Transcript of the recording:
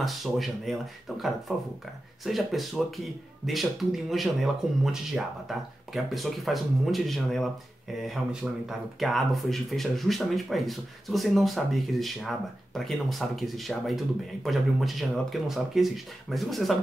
Só janela. Então, cara, por favor, cara, seja a pessoa que deixa tudo em uma janela com um monte de aba, tá? Porque a pessoa que faz um monte de janela é realmente lamentável, porque a aba foi feita justamente para isso. Se você não sabia que existe aba, para quem não sabe que existe aba, aí tudo bem. Aí pode abrir um monte de janela porque não sabe que existe. Mas se você sabe